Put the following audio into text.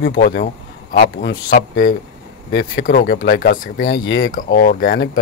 भी पौधे हों, आप उन सब पे बेफिक्र होकर अप्लाई कर सकते हैं। ये एक ऑर्गेनिक।